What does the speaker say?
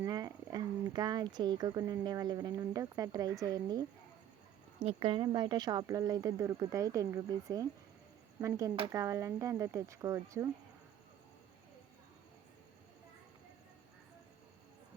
ఇంకా చేయకోకుండా ఉండే వాళ్ళు ఎవరైనా ఉంటే ఒకసారి ట్రై చేయండి. ఎక్కడైనా బయట షాప్లలో అయితే దొరుకుతాయి, 10 రూపీసే. మనకి ఎంత కావాలంటే అంత తెచ్చుకోవచ్చు.